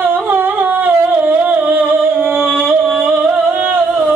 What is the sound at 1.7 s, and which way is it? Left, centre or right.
Music, right.